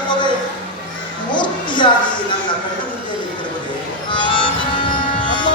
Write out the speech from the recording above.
ಮೂರ್ತಿಯಾಗಿ ನನ್ನ ಕಣ್ಣ ಮುಂದೆ ನಿಂತಿರುವುದೇ.